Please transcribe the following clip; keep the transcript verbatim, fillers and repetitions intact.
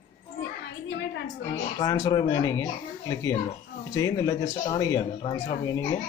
ഇത് ആ, ഇത് നമ്മൾ transfer transfer of earning click ചെയ്യുന്നു. ചെയ്യുന്നില്ല, ജസ്റ്റ് കാണിക്കുകയാണ്. Transfer of earning.